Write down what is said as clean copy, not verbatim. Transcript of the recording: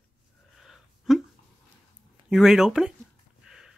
You ready to open it?